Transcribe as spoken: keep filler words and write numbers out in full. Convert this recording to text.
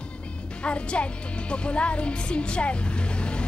Argentum popularum sincerum.